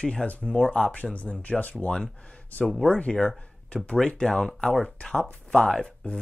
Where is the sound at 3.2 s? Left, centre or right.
Centre.